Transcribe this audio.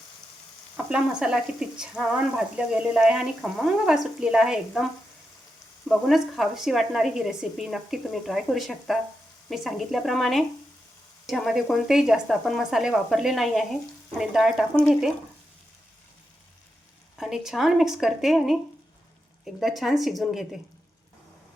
आपला मसाला किती छान भाजला गेलेला आहे आणि खमंग वास सुटलेला आहे. एकदम बघूनच खावीशी वाटणारी ही रेसिपी नक्की तुम्ही ट्राय करू शकता. मी सांगितल्याप्रमाणे त्यामध्ये कोणतेही जास्त आपण मसाले वापरले नाही आहे. आणि डाळ टाकून घेते आणि छान मिक्स करते आणि एकदा छान शिजून घेते.